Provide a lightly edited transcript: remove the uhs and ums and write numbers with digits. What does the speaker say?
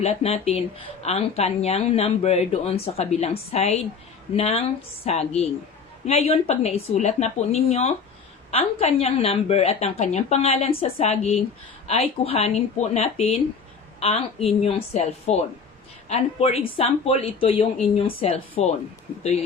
Natin ang kanyang number doon sa kabilang side ng saging. Ngayon, pag naisulat na po ninyo ang kanyang number at ang kanyang pangalan sa saging, ay kuhanin po natin ang inyong cellphone. And for example, ito yung inyong cellphone. Ito yung